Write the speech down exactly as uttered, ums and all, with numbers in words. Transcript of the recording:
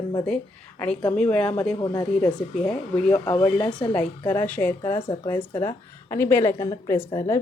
मध्ये आणि कमी वेळामध्ये होणारी रेसिपी आहे. व्हिडिओ आवडल्यास लाईक करा, शेअर करा, सबस्क्राईब करा आणि bell icon press करायला.